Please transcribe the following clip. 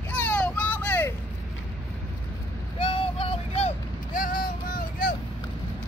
Go, Molly! Go, Molly, go! Go, Molly, go!